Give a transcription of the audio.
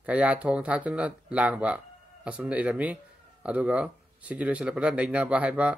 ꯀꯌꯥ ꯊꯣꯡ ꯊꯥꯛꯇꯨꯅ ꯂꯥꯡꯕ ꯑꯁꯨꯝꯅ ꯏꯔꯝꯃꯤ꯫ ꯑꯗꯨꯒ ꯁꯤꯒꯤ ꯂꯣꯏꯁꯤꯜꯂꯛꯄꯗ ꯅꯩꯅꯕ ꯍꯥꯏꯕ।